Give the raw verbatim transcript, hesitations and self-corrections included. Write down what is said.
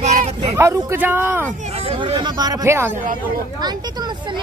और रुक जा, फिर आ गया। आंटी तुम मुझसे।